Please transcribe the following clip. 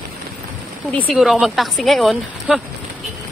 Hindi siguro ako mag-taxi ngayon.